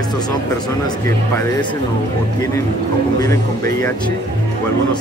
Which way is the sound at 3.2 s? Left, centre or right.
Centre.